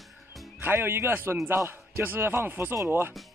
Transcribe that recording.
还有一个损招，就是放福寿螺。